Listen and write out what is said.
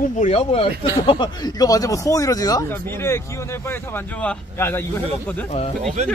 볼이야 뭐야? 이거 맞으면 소원 이루어지나? 자, 미래의 기운을 빨리 다 만져봐. 야, 나 이거 해봤거든? 근데.